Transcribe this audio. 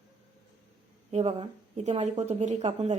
हे बघा, इथे माझी कोथिंबीर कापून झाली.